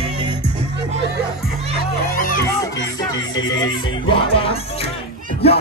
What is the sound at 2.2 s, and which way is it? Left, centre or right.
Speech, left.